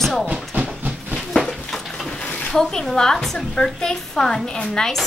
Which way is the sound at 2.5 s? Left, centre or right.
Centre.